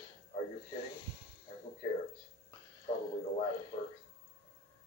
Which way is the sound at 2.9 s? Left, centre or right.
Left.